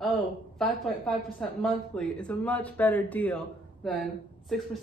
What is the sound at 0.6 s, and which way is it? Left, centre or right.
Speech, centre.